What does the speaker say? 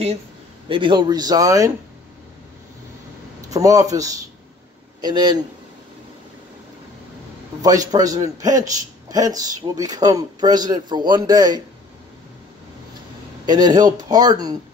Maybe he'll resign from office, and then Vice President Pence will become president for one day, and then he'll pardon.